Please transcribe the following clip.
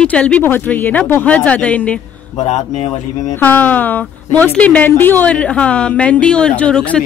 चल भी बहुत रही है ना, बहुत ज्यादा इन्हें बारात में, वलीमे में। हाँ, मोस्टली मेहंदी और, हाँ मेहंदी और जो रुखसती।